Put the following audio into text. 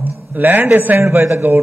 Land assigned by the government.